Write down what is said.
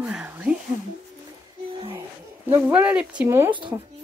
Ah oui. Donc voilà les petits monstres.